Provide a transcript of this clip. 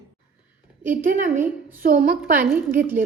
इथे ना मी सोमक पाणी घेतले.